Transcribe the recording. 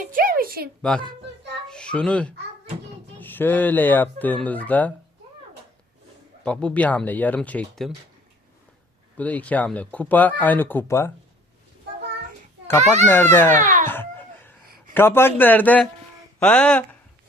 Çekeceğim için. Bak şunu şöyle yaptığımızda bak bu bir hamle, yarım çektim. Bu da iki hamle. Kupa aynı kupa. Kapak nerede? Kapak nerede? Ha?